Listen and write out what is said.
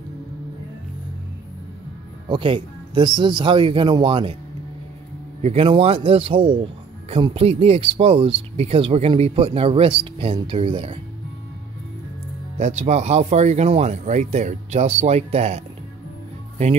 Okay, this is how you're going to want it. You're going to want this hole completely exposed because we're going to be putting our wrist pin through there. That's about how far you're going to want it, right there, just like that. And